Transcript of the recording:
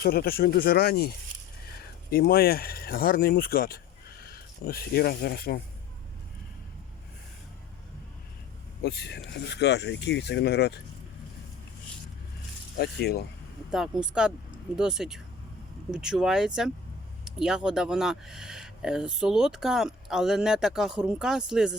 Сорт, те, що він дуже ранній і має гарний мускат. Ось Іра зараз вам ось розкаже, який це виноград. А тіло. Так, мускат досить відчувається. Ягода вона солодка, але не така хрумка, слизиста.